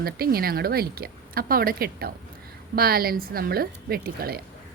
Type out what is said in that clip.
എന്നിട്ട് ഇങ്ങനെ അങ്ങോട്ട് വലിക്കുക. അപ്പോൾ അവിടെ കെട്ടാവും. ബാലൻസ് നമ്മൾ വെട്ടിക്കളയാം.